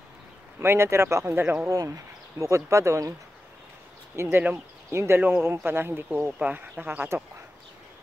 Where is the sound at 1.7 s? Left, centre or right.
Right.